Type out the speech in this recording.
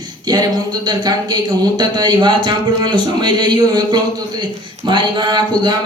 ત્યારે મંદોદર ખાન કહે કે હું તો તારી વાત સાંભળવાનો સમય રહ્યો એકલો હતો, તે મારી વાં આખું ગામ.